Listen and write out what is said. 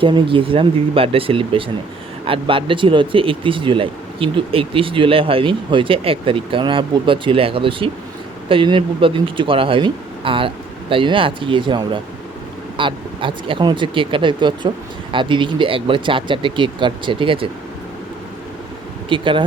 আমি গিয়েছিলাম দিদির বার্থডে সেলিব্রেশনে, আর বার্থডে ছিল হচ্ছে 31শে জুলাই, কিন্তু 31শে জুলাই হয়নি, হয়েছে 1 তারিখ, কারণ বুধবার ছিল একাদশী, তাই জন্য বুধবার দিন কিছু করা হয়নি, আর তাই জন্য আজকে গিয়েছিলাম আমরা। আর আজকে এখন হচ্ছে কেক কাটা দেখতে পাচ্ছ, আর দিদি কিন্তু একবারে চারটে কেক কাটছে, ঠিক আছে। কেক কাটা।